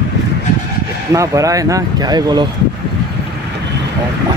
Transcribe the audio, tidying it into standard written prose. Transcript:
इतना बड़ा है ना, क्या ही बोलो।